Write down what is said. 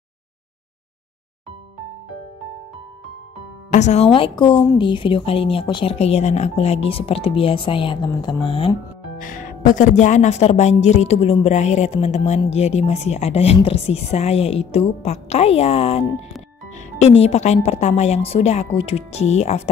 Assalamualaikum, di video kali ini aku share kegiatan aku lagi seperti biasa ya teman-teman. Pekerjaan after banjir itu belum berakhir ya teman-teman, jadi masih ada yang tersisa yaitu pakaian. Ini pakaian pertama yang sudah aku cuci after.